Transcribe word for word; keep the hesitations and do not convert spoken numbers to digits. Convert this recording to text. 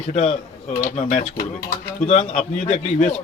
সেটা আহ, আপনার ম্যাচ করবে। সুতরাং আপনি যদি একটা ইউএস।